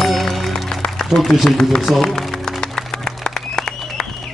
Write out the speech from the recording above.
Çok teşekkürler, sağ olun.